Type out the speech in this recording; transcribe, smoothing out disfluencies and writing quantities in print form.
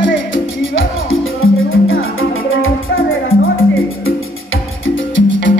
Y vamos con la pregunta de la noche.